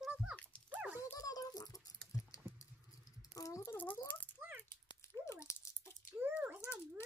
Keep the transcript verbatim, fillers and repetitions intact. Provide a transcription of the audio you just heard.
Right here. Goo. Uh, you see the glue here? Yeah. Goo. It's goo. It's not glue.